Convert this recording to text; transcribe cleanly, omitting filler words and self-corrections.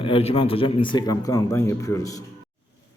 Ercüment Hocam Instagram kanalından yapıyoruz.